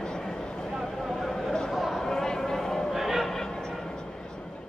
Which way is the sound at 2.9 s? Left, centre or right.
Centre.